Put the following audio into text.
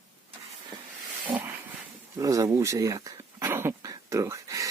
О, вже забувся як. Трохи.